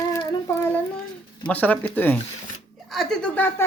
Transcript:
Anong pangalan nun? Masarap ito eh. Ate Dugata.